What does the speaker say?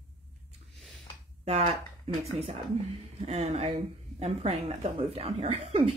That makes me sad. And I am praying that they'll move down here.